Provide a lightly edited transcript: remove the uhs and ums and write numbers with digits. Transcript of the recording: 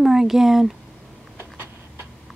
Again.